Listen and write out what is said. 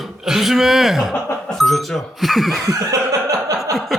조심해. 보셨죠?